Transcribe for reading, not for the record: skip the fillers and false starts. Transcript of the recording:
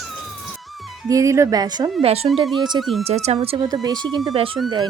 দিয়ে দিল বেসন। বেসনটা দিয়েছে 3-4 চামচের মতো, বেশি কিন্তু বেসন দেয়।